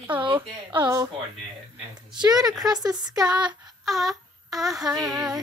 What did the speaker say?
Oh, oh. Shoot across the sky. Ah, ah.